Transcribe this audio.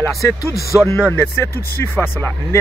La, se tout zòn nan nèt, se tout sifas la nèt.